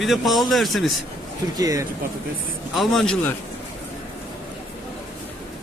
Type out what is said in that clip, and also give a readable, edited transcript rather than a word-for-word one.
Bir de pahalı dersiniz Türkiye'ye. Patates. Almancılar.